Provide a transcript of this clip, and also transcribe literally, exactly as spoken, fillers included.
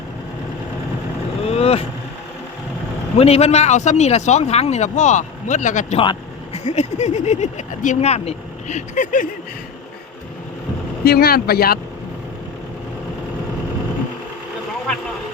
เออ มื้อนี้เพิ่นว่าเอาซ้ำนี่ละสองถังนี่ละพ่อมืดแล้วก็จอด ทีมงานนี่ ทีมงานประหยัด สองพันเนาะ